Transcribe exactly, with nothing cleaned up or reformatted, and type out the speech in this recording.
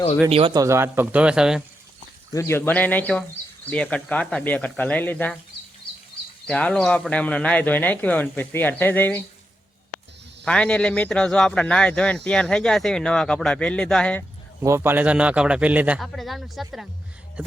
એવો વિડીયો હતો, જો હાથ પગ ધોવે છે. હવે વિડીયો બનાવી નાખ્યો. બે કટકા હતા, બે કટકા લઈ લીધા. તે હાલો, આપણે હમણાં નાહી ધોઈ નાખ્યું અને પછી તૈયાર થઈ જવી. ફાઇનલી મિત્રો, જો આપણે નાહી ધોઈને તૈયાર થઈ ગયા છે, નવા કપડાં પહેરી લીધા છે. ગોપાલે તો નવા કપડાં પહેરી લીધા. આપણે જાણું સતરંગ.